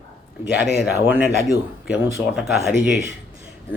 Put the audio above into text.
જ્યારે રાવણને લાગ્યું કે હું 100% હારી જઈશ.